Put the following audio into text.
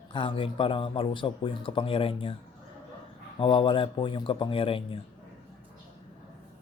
Hangin para malusaw po yung kapangyarihan niya. Mawawala po yung kapangyarihan niya.